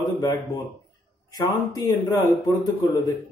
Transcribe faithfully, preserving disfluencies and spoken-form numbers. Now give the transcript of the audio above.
Back phone. சாந்தி என்றால் பொறுத்து கொள்வது.